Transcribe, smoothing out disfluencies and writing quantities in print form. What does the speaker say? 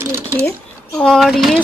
देखिए, और ये